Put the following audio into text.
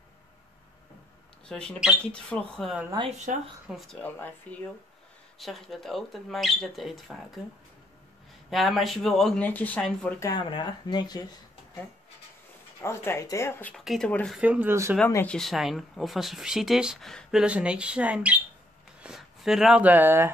Zoals je in de Parkietenvlog live zag, oftewel live video, zag ik dat ook, dat meisje dat deed vaker. Ja, maar je wil ook netjes zijn voor de camera. Netjes. Hè? Altijd, hè? Als parkieten worden gefilmd, willen ze wel netjes zijn. Of als er visite is, willen ze netjes zijn. Verradden.